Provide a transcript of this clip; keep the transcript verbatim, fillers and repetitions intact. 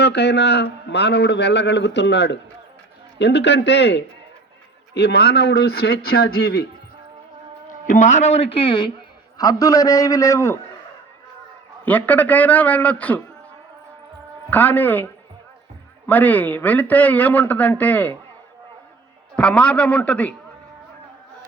కైనా మానవుడు వెళ్ళగలుగుతున్నాడు. ఎందుకంటే ఈ మానవుడు స్వేచ్ఛాజీవి. ఈ మానవునికి హద్దులనేవి లేవు, ఎక్కడికైనా వెళ్ళొచ్చు. కానీ మరి వెళితే ఏముంటుందంటే ప్రమాదం ఉంటుంది.